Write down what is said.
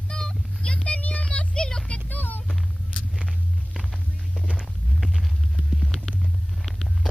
Yo tenía más filo que tú.